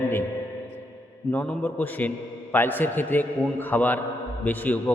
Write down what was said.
9 নম্বর question, পাইলসের ক্ষেত্রে কোন খাবার বেশি উপকারী?